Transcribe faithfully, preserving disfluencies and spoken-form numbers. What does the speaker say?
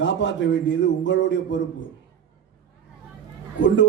காப்பாற்ற வேண்டியது உங்களுடைய பொறுப்பு. கொண்டு.